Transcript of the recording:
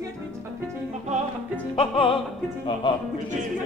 Admit a pity, a pity, a pity, which is.